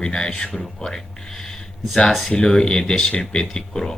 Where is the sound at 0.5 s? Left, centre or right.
Centre.